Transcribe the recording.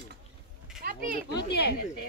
Papi.